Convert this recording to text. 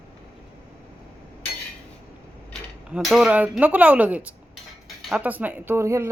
हां, तोवर नको लावू लगेच, आताच नाही तोवर हे.